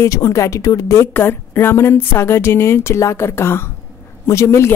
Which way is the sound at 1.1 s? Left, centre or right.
Left.